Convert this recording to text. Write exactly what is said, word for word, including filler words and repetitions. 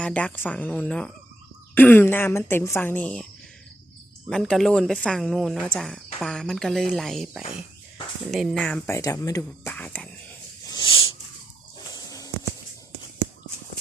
ดักฝั่งนู้นเนาะ น้ำมันเต็มฝั่งนี้ มันก็โลนไปฝั่งนู้นเนาะจ้ะปลามันก็เลยไหลไป มันเล่นน้ำไปเดี๋ยวมาดูปลากัน